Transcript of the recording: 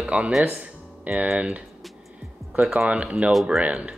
Click on this and click on no brand.